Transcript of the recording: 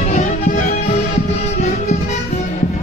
(no speech)